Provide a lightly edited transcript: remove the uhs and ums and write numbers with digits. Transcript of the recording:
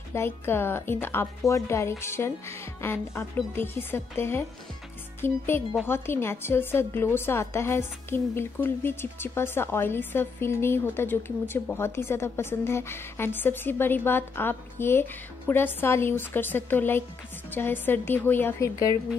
like in the upward direction. And आप लोग देख ही सकते हैं स्किन पे एक बहुत ही नेचुरल सा ग्लो सा आता है। स्किन बिल्कुल भी चिपचिपा सा ऑयली सा फील नहीं होता, जो कि मुझे बहुत ही ज़्यादा पसंद है। एंड सबसे बड़ी बात, आप ये पूरा साल यूज़ कर सकते हो, लाइक चाहे सर्दी हो या फिर गर्मी।